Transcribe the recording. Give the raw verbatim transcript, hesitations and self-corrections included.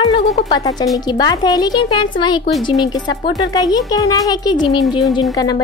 लोगों को पता चलने की बात है। लेकिन फ्रेंड्स वहीं कुछ जिमिन के सपोर्टर का ये कहना है कि जिमिन रियुजिन का नंबर।